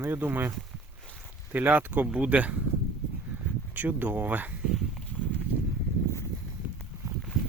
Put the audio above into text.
Ну, я думаю, телятко буде чудове.